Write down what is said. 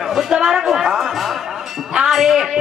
बुधवार को? हाँ। अरे।